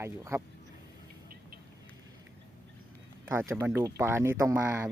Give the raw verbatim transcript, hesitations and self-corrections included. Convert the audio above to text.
อยู่ครับ ถ้าจะมาดูปลานี่ต้องมา